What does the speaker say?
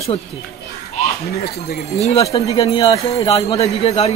সত্যি mini bus stand থেকে নিয়ে আসে, রাজমাতার দিকে গাড়ি।